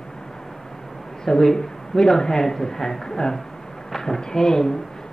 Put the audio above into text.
So we don't have to have contain.